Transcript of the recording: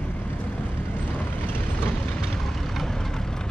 (no speech)